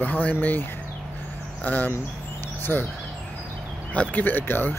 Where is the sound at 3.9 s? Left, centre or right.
Left.